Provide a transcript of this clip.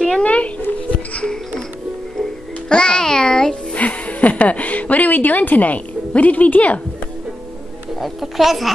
In there? Miles. What are we doing tonight? What did we do? It's Christmas.